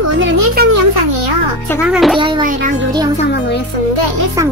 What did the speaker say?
오늘은 일상 영상이에요. 제가 항상 DIY랑 요리 영상만 올렸었는데 일상